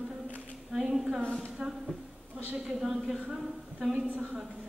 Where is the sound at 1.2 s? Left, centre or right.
Left.